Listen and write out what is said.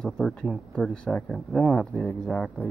It's a 13/32. They don't have to be exact though.